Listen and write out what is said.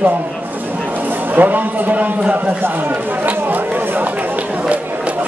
Gorąco, gorąco zapraszamy.